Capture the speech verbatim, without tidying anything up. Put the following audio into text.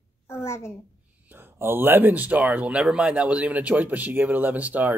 Eleven. eleven stars. Well, never mind. That wasn't even a choice, but she gave it eleven stars.